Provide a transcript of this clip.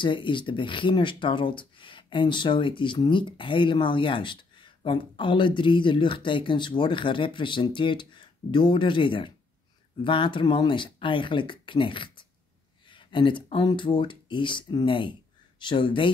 Is de beginnerstarot en zo het is niet helemaal juist, want alle drie de luchttekens worden gerepresenteerd door de ridder. Waterman is eigenlijk knecht. En het antwoord is nee. Zo wees.